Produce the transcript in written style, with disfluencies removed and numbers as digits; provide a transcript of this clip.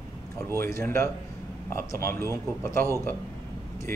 और वो एजेंडा आप तमाम लोगों को पता होगा। कि।